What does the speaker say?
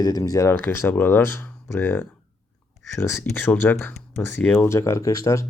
Dediğimiz yer arkadaşlar buralar. Buraya şurası X olacak. Burası Y olacak arkadaşlar.